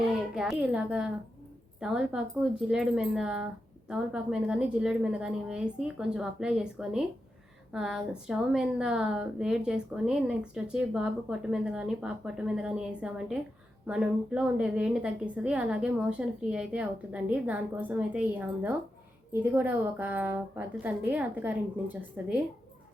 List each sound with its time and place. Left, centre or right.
0.3 s a woman's voice: centre